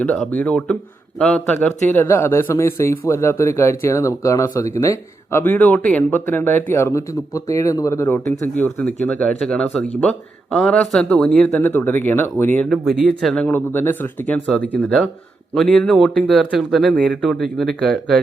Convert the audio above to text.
അബിയുടെ വോട്ടും തകർച്ചയിലല്ല, അതേസമയം സേഫും അല്ലാത്തൊരു കാഴ്ചയാണ് നമുക്ക് കാണാൻ സാധിക്കുന്നത്. അബിയുടെ വോട്ട് 82,637 എന്ന് പറയുന്ന ഒരു വോട്ടിംഗ് സംഖ്യ ഉയർത്തി നിൽക്കുന്ന കാഴ്ച കാണാൻ സാധിക്കുമ്പോൾ ആറാം സ്ഥാനത്ത് ഒനിയൽ തന്നെ തുടരുകയാണ്. ഒനിയലിനും വലിയ ചലനങ്ങളൊന്നും തന്നെ സൃഷ്ടിക്കാൻ സാധിക്കുന്നില്ല. ഒനിയലിന് വോട്ടിംഗ് തകർച്ചകൾ തന്നെ നേരിട്ടുകൊണ്ടിരിക്കുന്ന ഒരു കാഴ്ച.